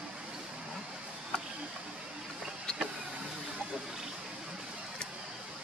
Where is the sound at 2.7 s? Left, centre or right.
Centre.